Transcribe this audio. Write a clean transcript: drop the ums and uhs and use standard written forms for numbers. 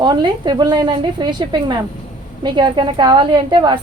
Only 999 అండి, free shipping ma'am. మీకు ఎవరికైనా కావాలి అంటే.